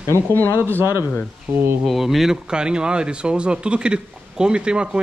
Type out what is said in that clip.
Eu não como nada dos árabes, velho. O menino com carinho lá, ele só usa tudo que ele come tem maconha.